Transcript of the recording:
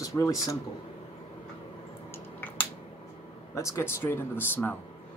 It's really simple. Let's get straight into the smell.